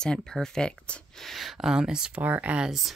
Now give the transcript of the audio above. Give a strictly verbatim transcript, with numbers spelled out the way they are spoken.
Perfect um, as far as